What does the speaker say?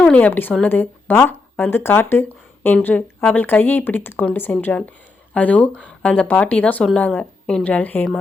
உன்னை அப்படி சொன்னது? வா வந்து காட்டு என்று அவள் கையை பிடித்து கொண்டு சென்றான். அதோ அந்த பாட்டி தான் சொன்னாங்க என்றாள் ஹேமா.